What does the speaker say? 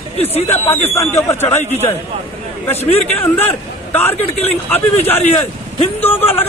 कि सीधे पाकिस्तान के ऊपर चढ़ाई की जाए। कश्मीर के अंदर टारगेट किलिंग अभी भी जारी है। हिंदुओं को।